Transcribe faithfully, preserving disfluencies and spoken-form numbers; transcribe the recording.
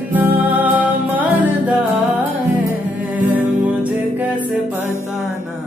ना मरदा है, मुझे कैसे पता ना।